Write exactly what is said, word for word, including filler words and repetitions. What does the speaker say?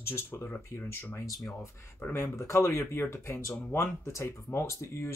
Just what their appearance reminds me of. But remember, the colour of your beer depends on one, the type of malts that you use.